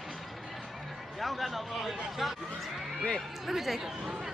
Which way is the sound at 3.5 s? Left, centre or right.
Centre.